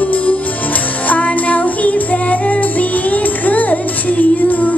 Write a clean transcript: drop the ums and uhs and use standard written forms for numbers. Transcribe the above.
I know he better be good to you.